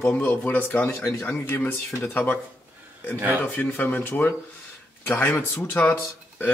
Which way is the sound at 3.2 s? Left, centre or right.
Right.